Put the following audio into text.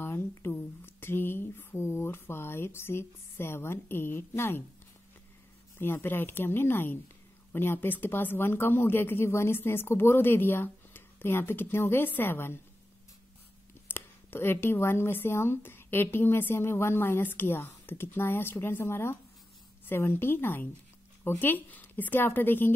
1 2 3 4 5 6 7 8 9। तो यहाँ पे राइट किया हमने 9 और यहाँ पे इसके पास 1 कम हो गया क्योंकि 1 इसने इसको बोरो दे दिया, तो यहाँ पे कितने हो गए 7। तो 81 में से हम 80 में से हमें 1 माइनस किया तो कितना आया स्टूडेंट्स हमारा 79। ओके, इसके आफ्टर देखेंगे।